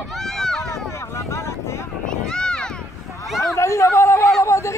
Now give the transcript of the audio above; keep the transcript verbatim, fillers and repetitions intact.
Mohamed Ali, là-bas, là-bas, là-bas, derrière.